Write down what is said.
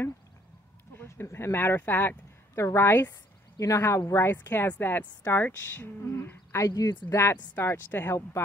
A matter of fact, the rice, you know how rice has that starch? Mm-hmm. I use that starch to help